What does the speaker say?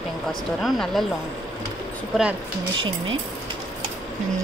Cost வரும். நல்ல long, சூப்பராக இருக்குது ஃபினிஷிங்குமே.